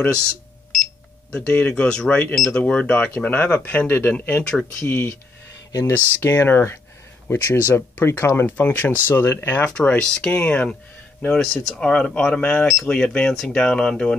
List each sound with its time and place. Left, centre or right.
1.3 s speech: centre
4.5 s speech: centre
4.8 s speech: left
9.0 s speech: left
9.7 s speech: centre